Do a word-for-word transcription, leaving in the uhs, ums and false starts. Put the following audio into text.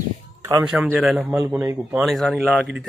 काम शाम जेरा ना मलकू ने को पानी सानी ला के।